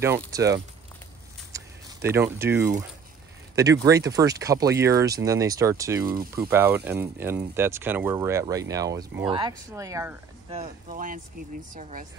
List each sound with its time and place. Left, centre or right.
0.3 s speech: centre
1.5 s a sound: centre
3.5 s speech: centre
10.6 s speech: right